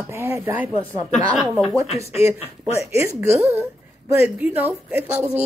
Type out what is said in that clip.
Pad diaper or something. I don't know what this is, but it's good. But, you know, if I was a